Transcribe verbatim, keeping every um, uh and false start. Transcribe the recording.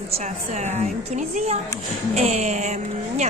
Successo in Tunisia e niente.